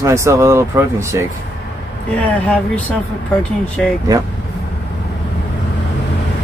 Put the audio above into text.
Myself a little protein shake. Yeah, have yourself a protein shake. Yep.